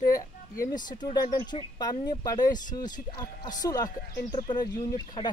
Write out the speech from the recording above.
تہٕ ییٚمِس سٹوٗڈنٛٹن چھُ پننہِ پڑھٲے سۭتۍ سۭتۍ اکھ اصل اکھ انٹرپرینر یوٗنٹ کھڑا۔